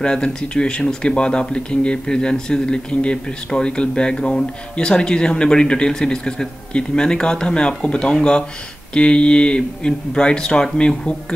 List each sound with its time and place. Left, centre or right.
0.0 s speech: centre